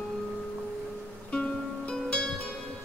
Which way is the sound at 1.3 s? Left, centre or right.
Left.